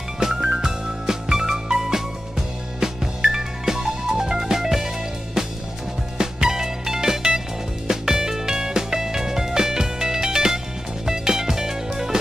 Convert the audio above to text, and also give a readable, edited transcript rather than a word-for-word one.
(no speech)